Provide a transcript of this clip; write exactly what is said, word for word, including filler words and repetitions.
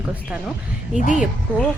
వస్తాను. ఇది ఎప్పుడో.